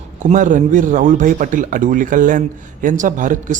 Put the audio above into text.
कुमार रणवीर राहुलभाई पाटील, आडिवली कल्याण यांचा भारत.